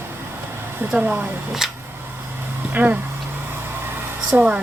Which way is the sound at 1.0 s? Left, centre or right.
Right.